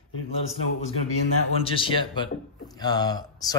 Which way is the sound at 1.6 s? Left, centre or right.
Centre.